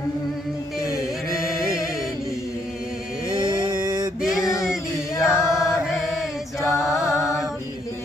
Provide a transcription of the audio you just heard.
तेरे लिए दिल दिया है, जान भी।